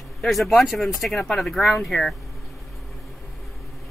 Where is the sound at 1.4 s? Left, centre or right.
Centre.